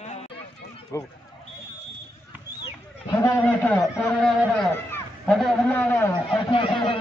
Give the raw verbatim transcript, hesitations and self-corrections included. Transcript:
Go.